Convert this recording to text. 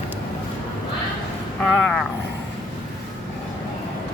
อ้าว